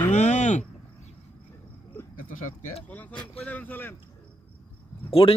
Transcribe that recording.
এত স্বাদ কে? কঠিন।